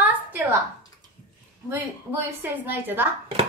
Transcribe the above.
Пастила. Вы все знаете, да?